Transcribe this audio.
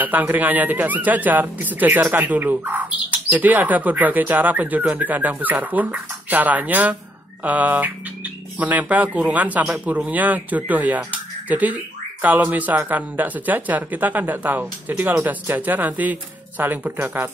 Tangkringannya tidak sejajar, disejajarkan dulu. Jadi ada berbagai cara penjodohan di kandang besar pun caranya menempel kurungan sampai burungnya jodoh ya. Jadi kalau misalkan tidak sejajar, kita kan tidak tahu. Jadi kalau udah sejajar nanti saling berdekatan.